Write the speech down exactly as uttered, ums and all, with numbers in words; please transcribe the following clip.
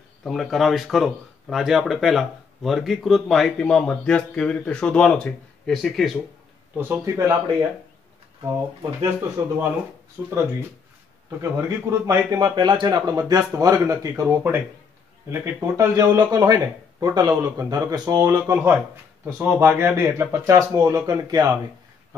તમને કરાવીશ ખરો, પણ આજે આપણે પહેલાં વર્ગીકૃત માહિતીમાં મધ્યસ્થ કેવી રીતે શોધવાનો છે એ શીખીશું. તો સૌથી પહેલાં આપણે અહીંયા મધ્યસ્થ શોધવાનું સૂત્ર જોઈએ. તો કે વર્ગીકૃત માહિતીમાં પહેલાં છે ને આપણે મધ્યસ્થ વર્ગ નક્કી કરવો પડે. એટલે કે ટોટલ જે અવલોકન હોય ને, ટોટલ અવલોકન, ધારો કે સો અવલોકન હોય તો સો ભાગ્યા બે એટલે પચાસમું અવલોકન ક્યાં આવે?